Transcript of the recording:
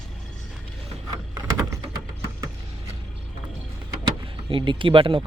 ఈ dicky button.